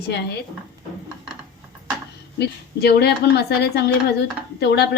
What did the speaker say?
आहेत. मी जेवढे आपण मसाले चांगले भाजू तेवढा आपला.